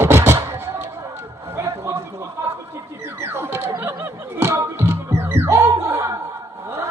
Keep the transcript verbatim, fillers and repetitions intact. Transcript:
अरे कोण काच चिक चिक चिक चिक.